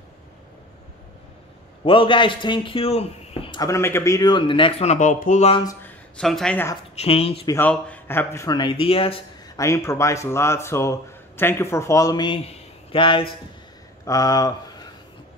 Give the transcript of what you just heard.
Well guys, thank you. I'm gonna make a video in the next one about pull-ons. Sometimes I have to change because I have different ideas. I improvise a lot, so thank you for following me, guys.